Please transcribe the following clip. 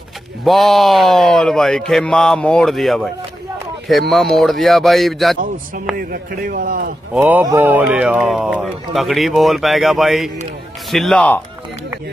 Ball भाई खेमा मोड़ दिया भाई, खेमा मोड़ दिया भाई। सामने रखड़े वाला। ओ बॉल यार तगड़ी बॉल पैगा भाई सिल्ला।